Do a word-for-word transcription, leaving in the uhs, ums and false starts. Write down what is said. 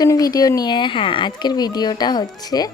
Video নিয়ে। হ্যাঁ, আজকের ভিডিওটা হচ্ছে।